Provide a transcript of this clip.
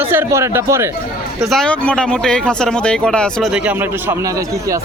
এর পরেরটা পরে। তো যাই হোক, মোটামুটি এই খাঁচার মধ্যে এই কটা আসলে। দেখি আমরা একটু সামনে আগে কি কি আছে।